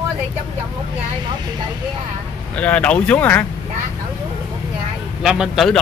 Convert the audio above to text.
Thì trong vòng một ngày một thì đầy ghe à. Đậu xuống hả? Dạ, đậu xuống một ngày. Là mình tự.